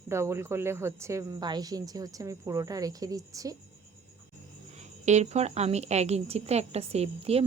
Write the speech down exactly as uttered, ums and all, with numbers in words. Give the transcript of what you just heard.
Double করলে হচ্ছে বাইশ ইঞ্চি হচ্ছে, আমি পুরোটা রেখে দিচ্ছি। এরপর আমি এক ইঞ্চিতে একটা শেপ দিয়ে।